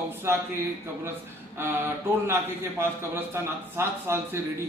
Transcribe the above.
औसा के टोल नाके के पास कब्रिस्तान आज 7 साल से रेडी।